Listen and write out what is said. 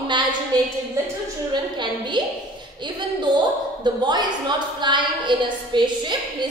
Imaginative little children can be. Even though the boy is not flying in a spaceship, he